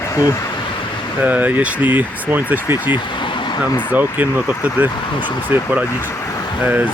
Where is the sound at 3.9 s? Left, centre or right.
Right.